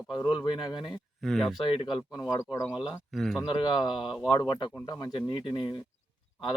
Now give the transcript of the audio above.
10 రోజులు పోయినా కానీ అప్సైడ్ కలుపుకొని వాడుకోవడం వల్ల తొందరగా వాడు పట్టకుండా మంచి నీటిని ఆదా.